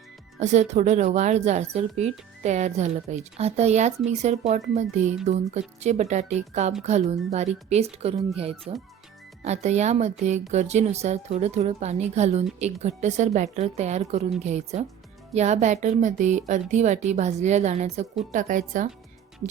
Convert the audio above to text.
असं थोडं रवाळ जाडसर पीठ तयार झालं पाहिजे. आता याच मिक्सर पॉटमध्ये 2 कच्चे बटाटे काप घालून बारीक पेस्ट करून घ्यायचं. आता यामध्ये गरजेनुसार थोडं थोडं पाणी घालून एक घट्टसर बॅटर तयार करून घ्यायचं. या बॅटरमध्ये अर्धी वाटी भाजलेल्या दाण्याचा कूट टाकायचा.